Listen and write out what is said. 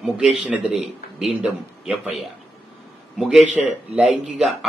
മുകേഷിനെതിരെ വീണ്ടും എഫ്ഐആർ. മുകേഷ് ലൈംഗിക